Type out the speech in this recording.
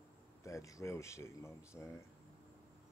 That drill shit, you know what I'm saying?